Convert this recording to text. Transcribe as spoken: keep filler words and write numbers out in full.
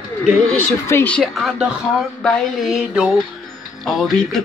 Er is een feestje aan de gang bij Lidl. Alweer de